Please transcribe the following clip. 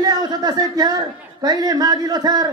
आउँछ दसैँ तिहार, कहिले माघी लोछार।